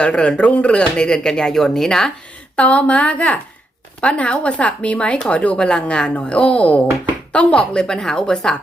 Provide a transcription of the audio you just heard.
ริญรุ่งเรืองในเดือนกันยายนนี้นะ ต่อมาค่ะ ปัญหาอุปสรรคมีไหมขอดูพลังงานหน่อย โอ้ ต้องบอกเลยปัญหาอุปสรรค